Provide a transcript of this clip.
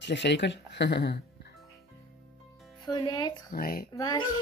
Tu l'as fait à l'école? Fenêtre. Ouais. Vache.